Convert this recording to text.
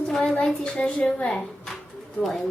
Твайлайт ще живе. Твайлайт.